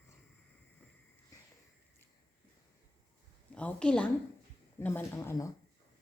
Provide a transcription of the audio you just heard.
Okay lang naman ang ano.